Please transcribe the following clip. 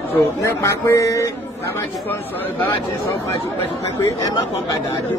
So nípa pé bàbá ti kọ́ ń sọ, bàbá ti ń sọ fún ẹ tipẹ́tipẹ́ pé ẹ má kọ́ padà dé.